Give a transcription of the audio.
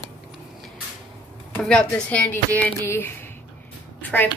I've got this handy dandy tripod.